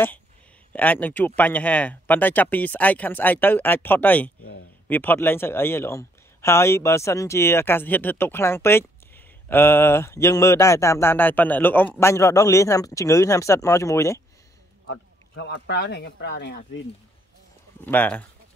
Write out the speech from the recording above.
អាចនឹងជួបបញ្ហាប៉ុន្តែចាប់ពីស្អែកខាន់ស្អែកទៅអាចផុតហើយវាផុតលែងសូវអីហើយលោកអ៊ំហើយបើសិនជាអាកាសធាតុធ្វើទុកខ្លាំងពេកយើងមើលដែរតាមដានដែរប៉ុន្តែលោកអ៊ំបាញ់រាល់ដងលាយថ្នាំជំងឺថ្នាំផ្សិតមកជាមួយទេ? អត់ខ្ញុំអត់ប្រើទេខ្ញុំប្រើនេះអាស៊ីន។ បាទ។